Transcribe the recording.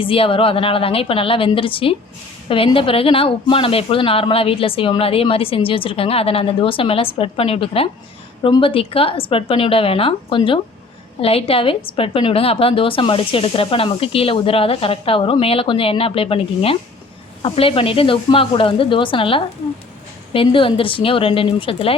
ஈஸியாக வரும். அதனால தாங்க இப்போ நல்லா வெந்துருச்சு. இப்போ வெந்த பிறகு நான் உப்புமா நம்ம எப்பொழுதும் நார்மலாக வீட்டில் செய்வோம்ல, அதே மாதிரி செஞ்சு வச்சுருக்கேங்க. அதை நான் அந்த தோசை மேலே ஸ்ப்ரெட் பண்ணி விட்டுக்கிறேன். ரொம்ப திக்காக ஸ்ப்ரெட் பண்ணி விட வேணாம், கொஞ்சம் லைட்டாகவே ஸ்ப்ரெட் பண்ணி விடுங்க. அப்போ தான் தோசை மடித்து எடுக்கிறப்ப நமக்கு கீழே உதிராத கரெக்டாக வரும். மேலே கொஞ்சம் எண்ணெய் அப்ளை பண்ணிக்கிங்க. அப்ளை பண்ணிவிட்டு இந்த உப்புமா கூட வந்து தோசை நல்லா வெந்து வந்துருச்சுங்க ஒரு 2 நிமிஷத்தில்.